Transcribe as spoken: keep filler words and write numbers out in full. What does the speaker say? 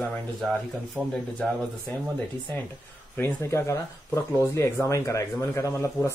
The jar, he confirmed that the jar was the same one that he sent. Prince ने क्या करा, पूरा closely examine करा। Examine करा मतलब पूरा।